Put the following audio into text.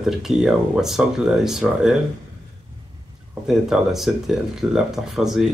تركيا ووصلت لإسرائيل، أعطيتها لستي، قلت لها بتحفظي.